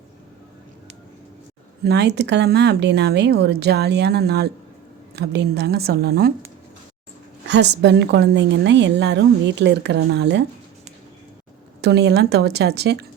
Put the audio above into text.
ஞாயிற்றுக்கிழமை அப்படின்னாவே ஒரு ஜாலியான நாள் அப்படின்னு தாங்க சொல்லணும். ஹஸ்பண்ட், குழந்தைங்கன்னு எல்லாரும் வீட்டில் இருக்கிற நாள். துணியெல்லாம் துவைச்சாச்சு.